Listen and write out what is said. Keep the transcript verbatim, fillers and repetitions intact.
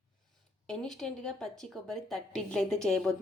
ఇన్స్టెంట్గా పచ్చి కొబ్బరి తట్టి ఇడ్లీ అయితే చేయబోతున్నాను.